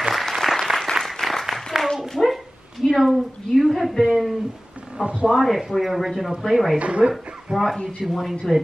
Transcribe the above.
So what, you know, you have been applauded for your original playwright. So what brought you to wanting to